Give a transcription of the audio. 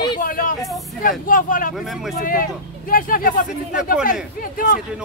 Vòlò, se gwo vòlò. Mwen menm mwen se tonton. 2 janvye E si m te konnen se te.